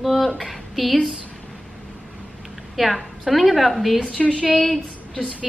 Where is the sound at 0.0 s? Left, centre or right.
Centre.